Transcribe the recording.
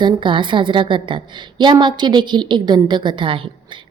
सण का साजरा करतात यामागची देखील एक दंतकथा आहे.